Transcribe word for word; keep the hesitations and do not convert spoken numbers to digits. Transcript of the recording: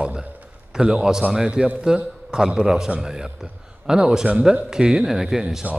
Tili oson aytyapti, qalbi ravshanlanyapti. Ana o'shanda keyin anaka inshaalloh.